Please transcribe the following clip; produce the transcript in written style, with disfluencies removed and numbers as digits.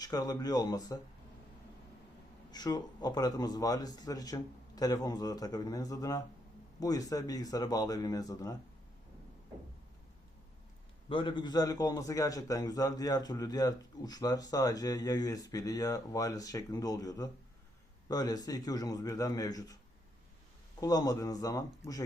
Çıkarılabiliyor olması. Şu aparatımız wireless'ler için, telefonunuza da takabilmeniz adına. Bu ise bilgisayara bağlayabilmeniz adına. Böyle bir güzellik olması gerçekten güzel. Diğer türlü diğer uçlar sadece ya USB'li ya wireless şeklinde oluyordu. Böylesi iki ucumuz birden mevcut. Kullanmadığınız zaman bu şekilde.